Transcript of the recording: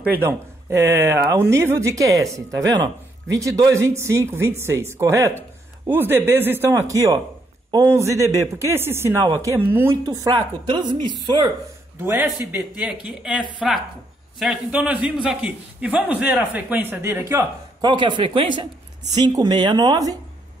Perdão, o nível de QS, tá vendo? 22, 25, 26, correto? Os dBs estão aqui, ó, 11 dB, porque esse sinal aqui é muito fraco, o transmissor do SBT aqui é fraco, certo? Então nós vimos aqui, e vamos ver a frequência dele aqui, ó. Qual que é a frequência? 569.